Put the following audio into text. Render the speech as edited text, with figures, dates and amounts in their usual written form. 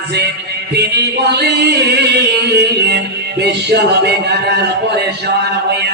তিনি বলেন, বিশ্ব নবী গাধার উপরে সওয়ার হইয়া।